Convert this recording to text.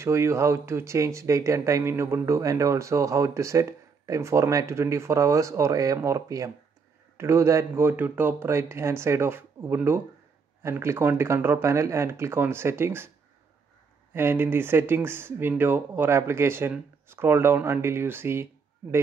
Show you how to change date and time in Ubuntu and also how to set time format to 24 hours or AM or PM. To do that, go to top right hand side of Ubuntu and click on the control panel and click on settings. And in the settings window or application, scroll down until you see date.